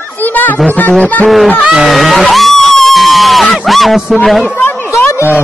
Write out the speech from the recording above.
Jersey number 2, Sima Sunuwar.